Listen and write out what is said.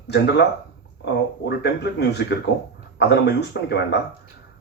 ஜென்ரலாக ஒரு template music இருக்கும், அதை நம்ம யூஸ் பண்ணிக்க வேண்டாம்.